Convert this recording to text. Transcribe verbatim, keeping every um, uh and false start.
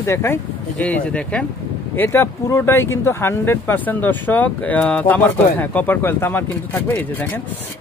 দেখাই, এই যে দেখেন, এটা পুরোটাই কিন্তু হান্ড্রেড পার্সেন্ট দর্শক তামার কয়েল, হ্যাঁ কপার কয়েল, তামার কিন্তু থাকবে। এই যে দেখেন।